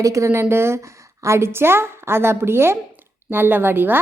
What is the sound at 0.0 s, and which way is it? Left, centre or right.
A woman's voice, right.